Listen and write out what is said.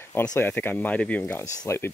Honestly, I think I might have even gotten slightly